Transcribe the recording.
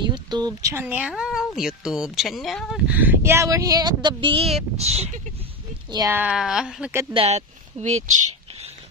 YouTube channel. YouTube channel. Yeah, we're here at the beach. Yeah, look at that beach.